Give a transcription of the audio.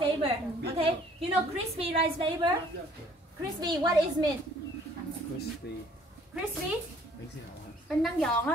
Paper. Okay, you know crispy rice paper? Crispy, what is mean? Crispy. Crispy? Bánh xèo. Bánh rán giòn á.